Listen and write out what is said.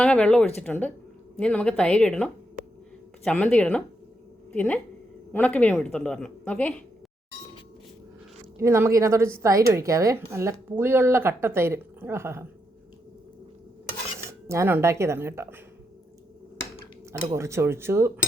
മാങ്ങ വെള്ളം ഒഴിച്ചിട്ടുണ്ട്. ഇനി നമുക്ക് തൈര് ഇടണം, ചമ്മന്തി ഇടണം, പിന്നെ ഉണക്കമീൻ എടുത്തുകൊണ്ട് വരണം. ഓക്കെ, ഇനി നമുക്ക് ഇതിനകത്തോട്ട് തൈര് ഒഴിക്കാവേ. നല്ല പുളിയുള്ള കട്ട തൈര്. ആഹാ, ഞാൻ ഉണ്ടാക്കിയതാണ് കേട്ടോ. അത് കുറച്ചൊഴിച്ചു.